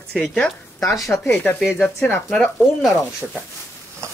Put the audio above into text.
এটা, তার সাথে এটা পেয়ে যাচ্ছেন আপনারা ওড়নার অংশটা।